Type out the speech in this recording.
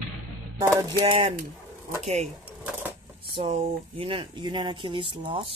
Not again. Okay. So Union Achilles lost.